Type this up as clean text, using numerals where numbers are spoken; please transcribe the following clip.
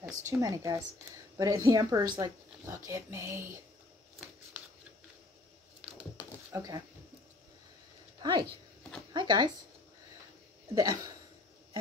That's too many, guys. But the Emperor's like, look at me. Okay. Hi. Hi, guys. The